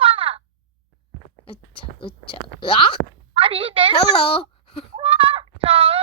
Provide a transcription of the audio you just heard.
으차, 으차, 으악! 아니, 내 Hello. 저.